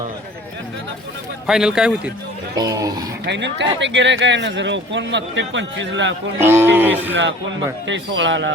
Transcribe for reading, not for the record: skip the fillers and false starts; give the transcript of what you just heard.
Final काय होतील? Final काय ते गिऱ्हाईक आहे ना जर, कोण मागते 25ला, कोण मागते 20ला, कोण मागते 16ला.